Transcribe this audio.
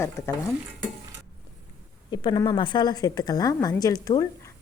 வறுத்துக்கலாம். இப்போ நம்ம மசாலா சேர்த்துக்கலாம். மஞ்சள் தூள்,